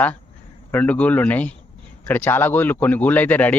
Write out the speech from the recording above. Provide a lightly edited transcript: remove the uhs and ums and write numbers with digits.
రెండు గూళ్ళు ఉన్నాయి. ఇక్కడ చాలా గూళ్ళు, కొన్ని గూళ్ళు అయితే రెడీ.